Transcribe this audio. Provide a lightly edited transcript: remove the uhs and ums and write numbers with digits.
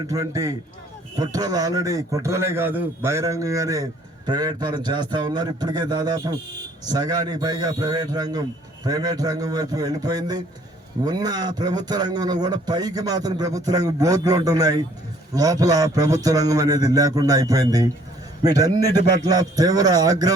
అటువంటి కుట్రలు ఆల్రెడీ కుట్రలే కాదు, బహిరంగంగానే ప్రైవేట్ పరం చేస్తూ ఉన్నారు. ఇప్పటికే దాదాపు సగానికి పైగా ప్రైవేట్ రంగం వైపు వెళ్ళిపోయింది. ఉన్న ప్రభుత్వ రంగంలో కూడా పైకి మాత్రం ప్రభుత్వ రంగం బోర్డులు ఉంటున్నాయి, లోపల ప్రభుత్వ రంగం అనేది లేకుండా అయిపోయింది. వీటన్నిటి పట్ల తీవ్ర ఆగ్రహం.